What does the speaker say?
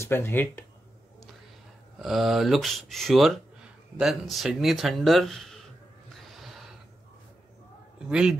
Brisbane Heat looks sure. Then Sydney Thunder will.